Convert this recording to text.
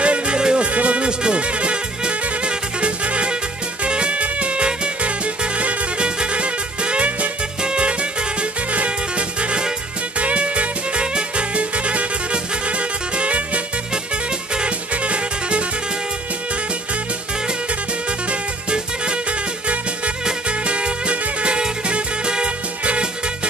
Elvira i ostalo društvo.